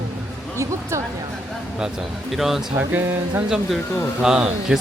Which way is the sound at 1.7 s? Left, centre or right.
Centre.